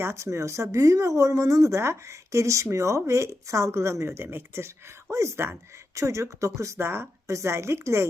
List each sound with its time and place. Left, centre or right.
0.0 s speech: right